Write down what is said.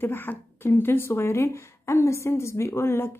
كلمتين صغيرين. اما ال sentence بيقول لك.